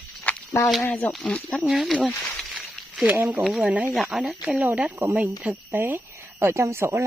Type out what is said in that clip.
Bao la rộng bát ngát luôn. Thì em cũng vừa nói rõ đó, cái lô đất của mình thực tế ở trong sổ.